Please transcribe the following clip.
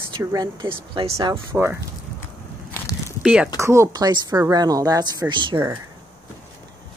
To rent this place out for. Be a cool place for rental, that's for sure.